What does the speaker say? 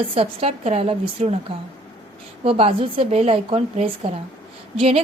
Subscribe करायला विसरू नका व बाजूचं bell icon press करा, जेणे.